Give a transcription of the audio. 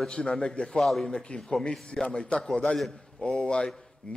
Većina negdje hvali nekim komisijama i tako dalje.